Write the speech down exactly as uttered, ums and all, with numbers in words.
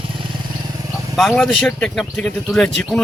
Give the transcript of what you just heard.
বাংলাদেশের টেকনাফ থেকে তেঁতুলিয়া যে কোনো।